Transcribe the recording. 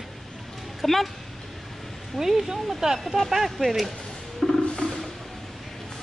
Come on. What are you doing with that? Put that back, baby.